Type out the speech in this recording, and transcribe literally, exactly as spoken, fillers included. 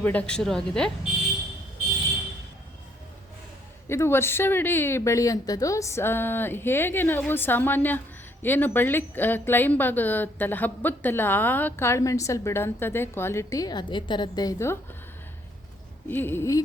ಬಿಡೋಕ್ಕೆ ಶುರು ಆಗಿದೆ. ಇದು ವರ್ಷವಿಡೀ ಬೆಳೆಯುವಂಥದ್ದು. ಸ ಹೇಗೆ ನಾವು ಸಾಮಾನ್ಯ ಏನು ಬಳ್ಳಿ ಕ್ಲೈಂಬ್ ಆಗುತ್ತಲ್ಲ, ಹಬ್ಬುತ್ತಲ್ಲ, ಆ ಕಾಳುಮೆಣ್ಸಲ್ಲಿ ಬಿಡೋಂಥದ್ದೇ ಕ್ವಾಲಿಟಿ, ಅದೇ ಥರದ್ದೇ ಇದು. ಈ ಈ.